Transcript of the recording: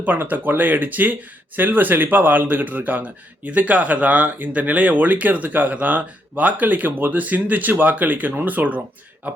பணத்தை கொள்ளையடித்து செல்வ செழிப்பாக வாழ்ந்துக்கிட்டு இருக்காங்க. இதுக்காக தான், இந்த நிலையை ஒழிக்கிறதுக்காக தான் வாக்களிக்கும் போது சிந்திச்சு வாக்களிக்கணும்னு சொல்கிறோம்.